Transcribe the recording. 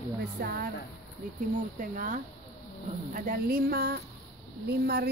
Besar di Timur Tengah. Ada 5.